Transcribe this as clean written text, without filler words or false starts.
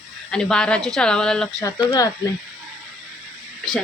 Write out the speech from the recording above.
आणि 12ची शाळा मला लक्षातच राहत नाही.